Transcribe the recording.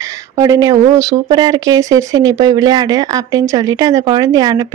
உடனே ஓ சூப்பராக இருக்கே, சரி சரி நீ போய் விளையாடு அப்படின்னு சொல்லிட்டு அந்த குழந்தைய அனுப்பி.